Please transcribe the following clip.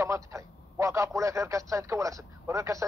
Maanta helay waa kaa kule reerkaas ka wanaagsan, reerkaas.